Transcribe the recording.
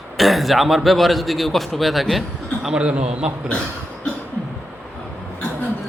যে আমার ব্যবহারে যদি কেউ কষ্ট পেয়ে থাকে আমার যেন মাফ করে দেয়।